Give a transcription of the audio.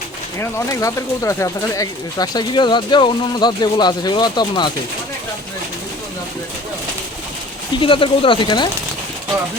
এখানে অনেক জাতের কবুতর আছে আপনার কাছে। রাজশাহী গিরিবাজ জাত দিয়েও অন্য অন্য জাত যেগুলো আছে সেগুলো তো আপনার আছে। অনেক জাত রয়েছে, বিভিন্ন জাত রয়েছে। কি কি জাতের কবুতর আছে এখানে? হ্যাঁ।